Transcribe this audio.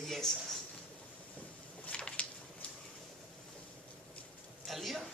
Bellezas. Alia?